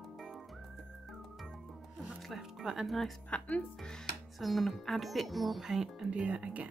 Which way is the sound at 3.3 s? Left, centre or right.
Left.